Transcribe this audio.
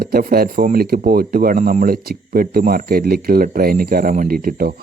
അടുത്ത പ്ലാറ്റ്ഫോമിലേക്ക് പോയിട്ട് വേണം നമ്മൾ ചിക്പേട്ട് മാർക്കറ്റിലേക്കുള്ള ട്രെയിനിൽ കയറാൻ വേണ്ടിയിട്ട് കേട്ടോ.